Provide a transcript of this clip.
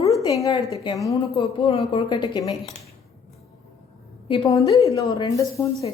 முழு தேங்காய் எடுத்திருக்கேன் 3 கொழுக்கட்டைக்குமே. இப்போ வந்து இதில் ஒரு 2 ஸ்பூன்.